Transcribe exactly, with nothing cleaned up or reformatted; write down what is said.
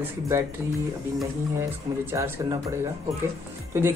इसकी बैटरी अभी नहीं है, इसको मुझे चार्ज करना पड़ेगा। ओके, तो देखिए।